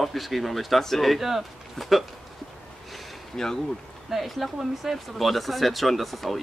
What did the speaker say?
Aufgeschrieben, aber ich dachte, So. Ey. Ja. Ja, gut. Naja, ich lache über mich selbst. Aber Boah, das ist jetzt schon, das ist auch.